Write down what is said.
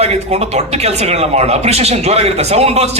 ಇದ್ಕೊಂಡು ದೊಡ್ಡ ಕೆಲಸಗಳನ್ನ ಮಾಡೋಣ. Appreciation ಜೋರಾಗಿರುತ್ತೆ, sound.